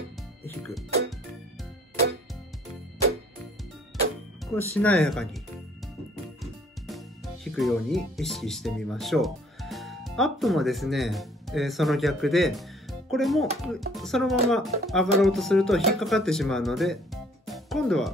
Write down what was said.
弾く。こうしなやかに弾くように意識してみましょう。アップもですね、その逆で、これもそのまま上がろうとすると引っかかってしまうので、今度は